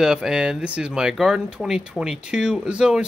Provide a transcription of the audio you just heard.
Stuff, and this is my garden 2022 zone.